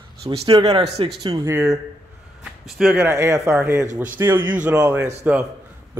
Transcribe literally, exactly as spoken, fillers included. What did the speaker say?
So we still got our six two here. We still got our A F R heads. We're still using all that stuff.